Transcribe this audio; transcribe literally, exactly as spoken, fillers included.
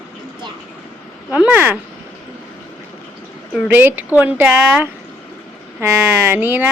মাম্মা, red কোনটা? হ্যাঁ, নিয়ে।